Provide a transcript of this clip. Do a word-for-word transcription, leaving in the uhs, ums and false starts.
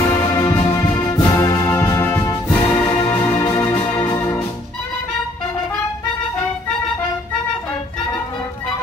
(no speech)